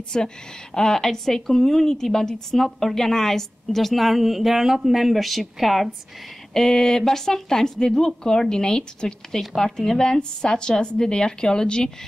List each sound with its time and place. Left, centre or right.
0.1 s a woman's voice: centre
6.5 s a woman's voice: centre